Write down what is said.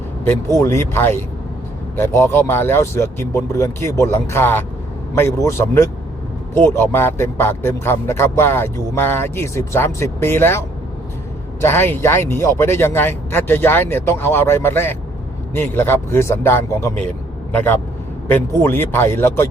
เป็นผู้ลี้ภัย แต่พอเข้ามาแล้วเสือกกินบนเรือนขี้บนหลังคา ไม่รู้สำนึก พูดออกมาเต็มปากเต็มคำนะครับว่าอยู่มา 20-30 ปีแล้ว จะให้ย้ายหนีออกไปได้ยังไง ถ้าจะย้ายเนี่ยต้องเอาอะไรมาแลก นี่แหละครับคือสันดานของเขมรนะครับ เป็นผู้ลี้ภัยแล้วก็